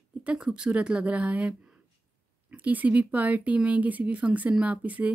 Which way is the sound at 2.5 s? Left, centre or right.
Right.